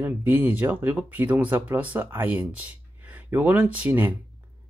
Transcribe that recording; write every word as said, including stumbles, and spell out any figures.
been이죠. 그리고 be동사 플러스 ing. 요거는 진행.